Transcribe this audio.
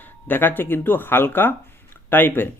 দেখাচ্ছে কিন্তু হালকা টাইপের।